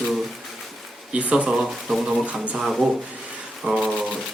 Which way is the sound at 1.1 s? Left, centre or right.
Right.